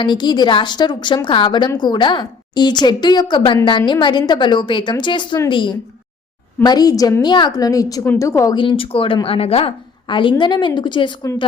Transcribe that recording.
ఇది రాష్ట్ర వృక్షం కావడం కూడా ఈ చెట్టు యొక్క బంధాన్ని మరింత బలోపేతం చేస్తుంది. మరి జమ్మి ఆకులను ఇచ్చుకుంటూ కౌగిలించుకోవడం అనగా ఆలింగనం ఎందుకు చేసుకుంటారు?